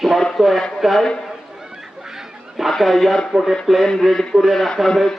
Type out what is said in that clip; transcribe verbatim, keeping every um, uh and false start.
শর্ত একটাই, ঢাকা এয়ারপোর্টে প্লেন রেডি করে রাখা হয়েছে।